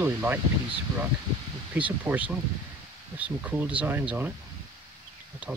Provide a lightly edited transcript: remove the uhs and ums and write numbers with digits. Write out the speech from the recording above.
Really light piece of rock, a piece of porcelain with some cool designs on it. I'll